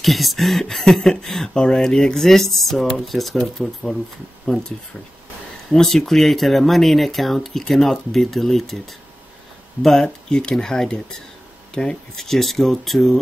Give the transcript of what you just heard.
Case already exists, so I'm just going to put 123. Once you created a MyNIN account, it cannot be deleted, but you can hide it. Okay, if you just go to